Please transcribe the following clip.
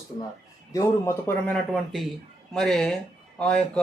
దేవుడు మతపరమైనటువంటి మరి ఆ యొక్క.